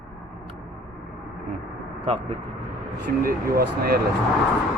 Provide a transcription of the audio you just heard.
Taktık. Şimdi yuvasına yerleştiriyoruz.